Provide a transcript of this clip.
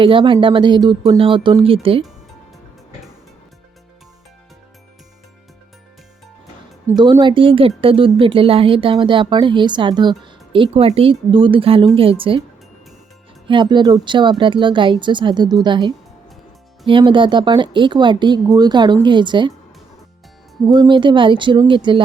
वेगळ्या भांड्यामध्ये हे दूध पुन्हा ओतून घेते. 2 वाटी घट्ट दूध भेटलेलं आहे, त्यामध्ये आपण हे साधं 1 वाटी दूध घालून घ्यायचे. हे आपलं रोजच्या वापरातलं गाईचं साधं दूध आहे. यामध्ये आता आपण 1 वाटी गूळ काढून घ्यायचं आहे. गूळ मी इथे बारीक चिरून घेतलेला.